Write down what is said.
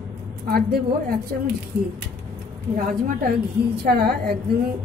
আর দেবো 1 চামচ ঘি। রাজমাটা ঘি ছাড়া একদমই